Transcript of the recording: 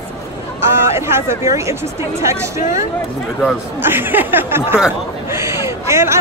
It has a very interesting texture. It does. And I